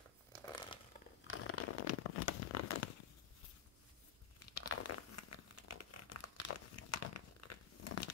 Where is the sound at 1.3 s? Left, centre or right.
Left.